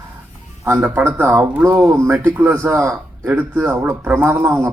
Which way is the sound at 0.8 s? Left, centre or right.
Centre.